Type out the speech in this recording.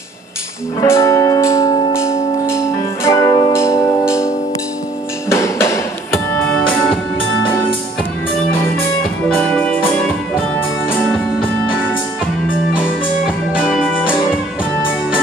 (no speech)